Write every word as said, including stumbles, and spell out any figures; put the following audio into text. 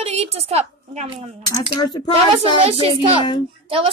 Gonna eat this cup. That's our surprise That was a delicious video. Cup. That was.